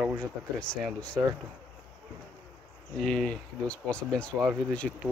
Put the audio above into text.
Araújo está crescendo, certo? E que Deus possa abençoar a vida de todos.